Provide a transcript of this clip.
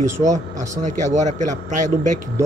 Isso, ó, passando aqui agora pela praia do Backdoor.